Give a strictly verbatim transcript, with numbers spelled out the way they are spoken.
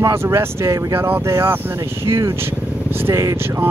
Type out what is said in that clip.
Tomorrow's a rest day. We got all day off and then a huge stage on.